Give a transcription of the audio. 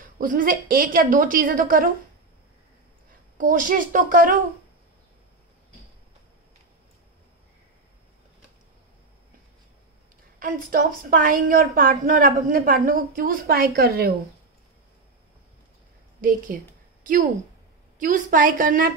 उसमें से एक या दो चीज़ें तो करो, कोशिश तो करो। And stop spying your partner. आप अपने पार्टनर को क्यों स्पाई कर रहे हो? देखिए क्यों स्पाई करना है।